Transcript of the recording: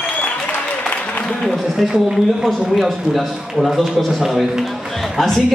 Estáis como muy lejos o muy a oscuras, o las dos cosas a la vez. Así que